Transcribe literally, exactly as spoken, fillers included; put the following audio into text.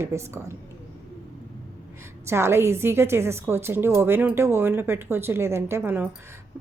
కలిపేసుకోవాలి. చాలా ఈజీగా చేసేసుకోవచ్చండి. ఓవెన్ ఉంటే ఓవెన్లో పెట్టుకోవచ్చు, లేదంటే మనం.